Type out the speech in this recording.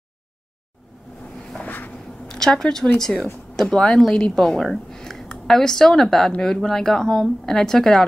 Chapter 22. The Blind Lady Bowler. I was still in a bad mood when I got home, and I took it out.